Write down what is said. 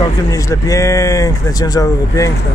Całkiem nieźle, piękne ciężarówki, piękne.